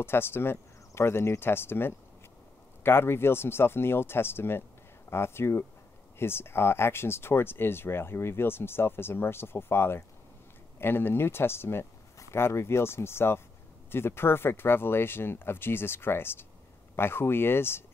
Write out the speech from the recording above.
Testament or the New Testament. God reveals himself in the Old Testament through his actions towards Israel. He reveals himself as a merciful father. And in the New Testament, God reveals himself through the perfect revelation of Jesus Christ, by who he is.